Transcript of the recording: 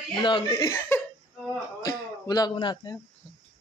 Vlog. Vlog बनाते हैं।